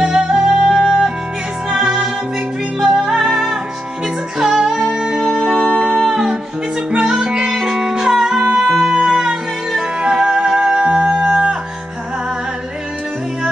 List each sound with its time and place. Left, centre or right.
0.0 s music: centre
1.7 s music: centre
5.2 s music: centre; by 11.5 s right